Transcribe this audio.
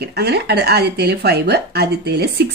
അങ്ങനെ ആദ്യത്തേല് 5, ആദ്യത്തേല് 6.